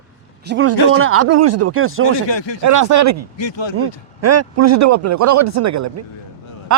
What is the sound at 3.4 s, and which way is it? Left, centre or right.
Speech, left.